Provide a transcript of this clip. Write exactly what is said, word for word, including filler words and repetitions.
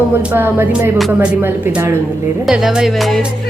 ಮುಲ್ಪ ಮದಿಮೈ ಬೊಕ ಮದಿಮಲ್ ಪಿದಾಡೊಂದುಲ್ಲೆರ್. Bye bye.